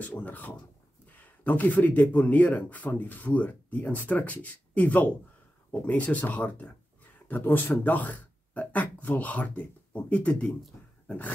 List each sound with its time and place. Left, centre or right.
0.0 s a man's voice: left
11.1 s dog: left